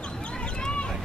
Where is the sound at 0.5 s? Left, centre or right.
Left.